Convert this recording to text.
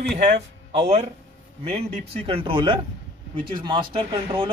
We have our main DeepSee controller, which is master controller.